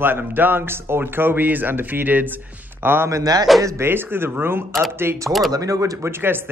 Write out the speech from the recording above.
Platinum Dunks, old Kobe's, Undefeateds. And that is basically the room update tour. Let me know what you guys think.